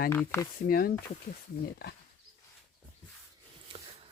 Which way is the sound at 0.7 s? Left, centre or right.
Left.